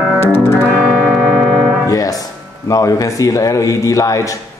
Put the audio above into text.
Yes, now you can see the LED light.